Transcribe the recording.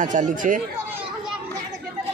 ଚାଲିଛେ।